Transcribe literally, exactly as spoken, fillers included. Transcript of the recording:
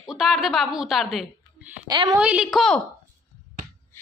उतार दे बाबू, उतार दे। ए मोही लिखो।